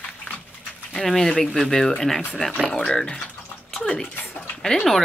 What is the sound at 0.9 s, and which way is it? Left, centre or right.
Speech, centre.